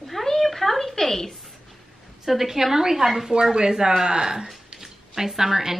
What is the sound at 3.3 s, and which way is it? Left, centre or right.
Speech, right.